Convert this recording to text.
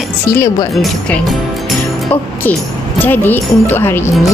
Sila buat rujukan. Okey, jadi untuk hari ini